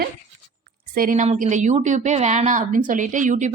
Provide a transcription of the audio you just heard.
சரி, நமக்கு இந்த யூடியூப்பே வேணாம் அப்படின்னு சொல்லிட்டு யூடியூப்.